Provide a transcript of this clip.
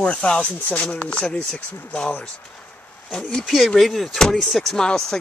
$4,776. And EPA rated at 26 miles to